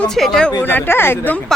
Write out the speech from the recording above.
হচ্ছে এটার ওড়নাটা একদম।